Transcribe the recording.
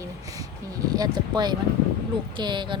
นี่แอดจะปล่อยมันลูกแก่ก่อน